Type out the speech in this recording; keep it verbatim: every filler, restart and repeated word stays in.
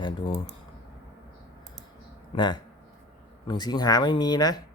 ดู นะ หนึ่งสิงหาไม่มีนะ